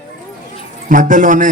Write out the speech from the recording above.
మధ్యలోనే.